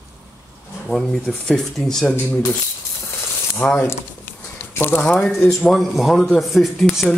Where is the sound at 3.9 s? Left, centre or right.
Left.